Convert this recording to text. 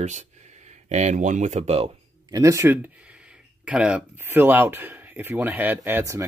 And one with a bow. And this should kind of fill out, if you want to add some